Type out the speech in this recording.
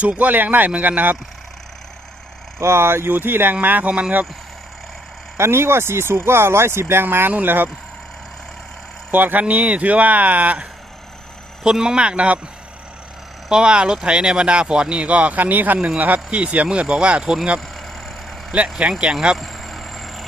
สูบก็แรงได้เหมือนกันนะครับ ก็อยู่ที่แรงม้าของมันครับ คันนี้ก็สี่สูบก็110แรงม้านู่นแหละครับฟอร์ดคันนี้ถือว่า ทนมากๆนะครับ เพราะว่ารถไถในบรรดาฟอร์ดนี่ก็คันนี้คันหนึ่งแหละครับ ที่เสียมืดบอกว่าทนครับ และแข็งแกร่งครับ